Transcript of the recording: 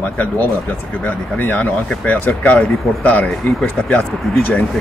Davanti al Duomo, la piazza più bella di Carignano, anche per cercare di portare in questa piazza più di gente.